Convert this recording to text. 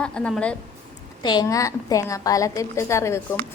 നമ്മൾ തേങ്ങാപ്പാലൊക്കെ ഇട്ട് കറി വെക്കും.